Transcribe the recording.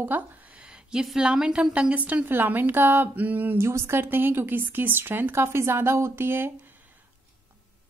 होगा। ये फिलामेंट हम टंगस्टन फिलामेंट का यूज़ करते हैं क्योंकि इसकी स्ट्रेंथ काफ़ी ज़्यादा होती है।